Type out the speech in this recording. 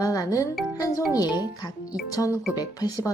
바나나는 한 송이에 각 2,980원.